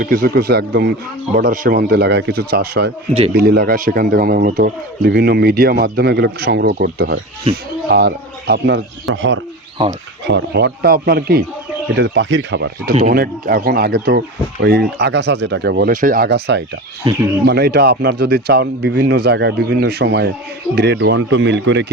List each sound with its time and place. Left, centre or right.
0.0 s a man's voice: right